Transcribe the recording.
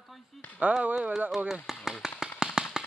Ah ouais, voilà, ok.